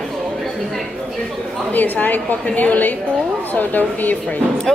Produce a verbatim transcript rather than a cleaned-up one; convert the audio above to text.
Yes, ik pak een nieuwe lepel, so don't be afraid.